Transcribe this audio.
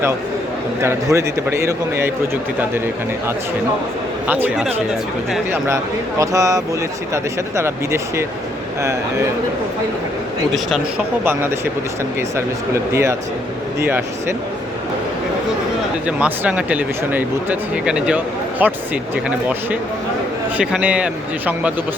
তারা ধরে দিতে পারে, এরকম এআই প্রযুক্তি তাদের এখানে আছে AI প্রযুক্তি। আমরা কথা বলেছি তাদের সাথে, তারা বিদেশে প্রতিষ্ঠান সহ বাংলাদেশের প্রতিষ্ঠানকে এই সার্ভিসগুলো দিয়ে আসছেন। যে মাছরাঙা টেলিভিশনের এই বুথটা, সেখানে যে হট সিট যেখানে বসে, সেখানে যে সংবাদ।